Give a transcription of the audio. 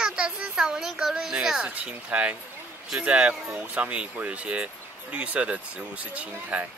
的是什么？那个绿色？那个是青苔，就在湖上面会有一些绿色的植物是青苔。